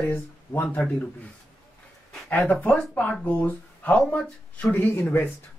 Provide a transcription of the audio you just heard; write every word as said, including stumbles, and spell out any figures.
Is one thirty rupees. As the first part goes, how much should he invest?